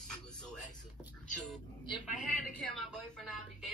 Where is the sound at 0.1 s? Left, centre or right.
Centre.